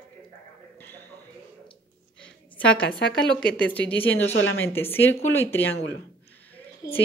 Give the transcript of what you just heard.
Saca, saca lo que te estoy diciendo solamente, círculo y triángulo.